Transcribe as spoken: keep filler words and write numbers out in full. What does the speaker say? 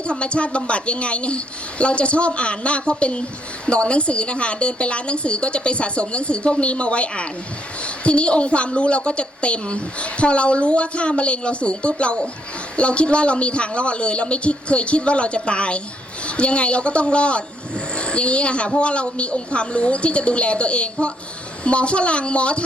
ธรรมชาติบำบัดยังไงเนี่ยเราจะชอบอ่านมากเพราะเป็นหนอนหนังสือนะคะ เดินไปร้านหนังสือก็จะไปสะสมหนังสือพวกนี้มาไว้อ่าน ทีนี้องค์ความรู้เราก็จะเต็ม พอเรารู้ว่าค่ามะเร็งเราสูงปุ๊บเรา เราคิดว่าเรามีทางรอดเลย เราไม่คิดเคยคิดว่าเราจะตาย ยังไงเราก็ต้องรอด อย่างนี้นะคะเพราะว่าเรามีองค์ความรู้ที่จะดูแลตัวเอง เพราะหมอฝรั่งหมอไท